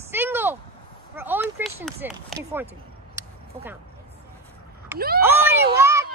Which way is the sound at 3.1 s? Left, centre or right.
Centre.